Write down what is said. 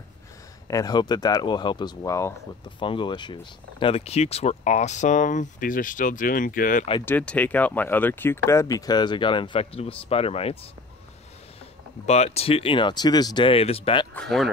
and hope that that will help as well with the fungal issues. Now the cukes were awesome. These are still doing good. I did take out my other cuke bed because it got infected with spider mites. But to this day, this back corner